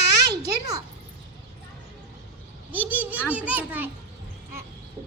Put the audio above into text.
જનો દીદી દીદી નહીં ભાઈ.